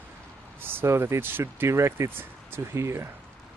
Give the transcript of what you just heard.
so that it should direct it to here.